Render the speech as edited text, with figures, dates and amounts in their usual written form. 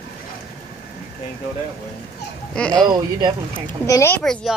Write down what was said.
You can't go that way. No, you definitely can't come. The neighbor's yard.